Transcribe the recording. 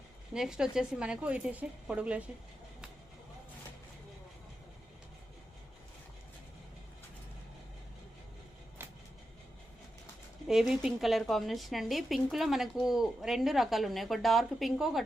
Next వచ్చేసి మనకు ఇటేసి పొడుగులేసి baby pink colour combination అండి. పింక్లో మనకు రెండు రకాలు ఉన్నాయి, ఒక డార్క్ పింక్, ఒక